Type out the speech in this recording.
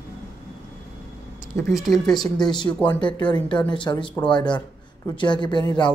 If you still facing the issue, contact your internet service provider to check if any router.